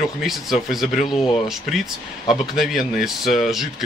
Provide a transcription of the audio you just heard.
Месяцев изобрело шприц обыкновенный с жидкостью.